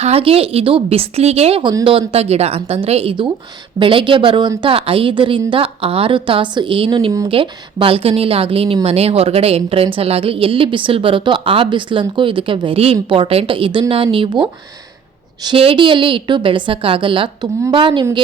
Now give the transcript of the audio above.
ಹಾಗೆ ಇದು ಬಿಸಿಲಿಗೆ ಹೊಂದುವಂಥ ಗಿಡ ಅಂತಂದರೆ ಇದು ಬೆಳಗ್ಗೆ ಬರುವಂಥ 5ರಿಂದ 6 ತಾಸು ಏನು ನಿಮಗೆ ಬಾಲ್ಕನಿಲಾಗಲಿ, ನಿಮ್ಮ ಮನೆ ಹೊರಗಡೆ ಎಂಟ್ರೆನ್ಸಲ್ಲಾಗಲಿ ಎಲ್ಲಿ ಬಿಸಿಲು ಬರುತ್ತೋ ಆ ಬಿಸಿಲಂತೂ ಇದಕ್ಕೆ ವೆರಿ ಇಂಪಾರ್ಟೆಂಟ್. ಇದನ್ನು ನೀವು ಶೇಡಿಯಲ್ಲಿ ಇಟ್ಟು ಬೆಳೆಸೋಕ್ಕಾಗಲ್ಲ. ತುಂಬ ನಿಮಗೆ.